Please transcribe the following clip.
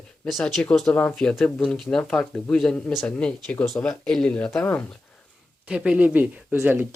Mesela Çekoslovak fiyatı bununkinden farklı. Bu yüzden mesela ne Çekoslovak 50 lira, tamam mı? Tepeli bir özellik.